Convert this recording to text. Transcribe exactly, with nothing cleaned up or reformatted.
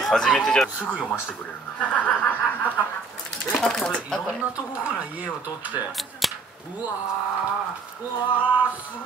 初めてじゃ。すぐ読ませてくれるな。え、これいろんなとこから家を撮って、うわー、うわー、すごい。